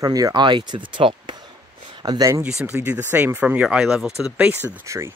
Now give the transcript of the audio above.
From your eye to the top. And then you simply do the same from your eye level to the base of the tree.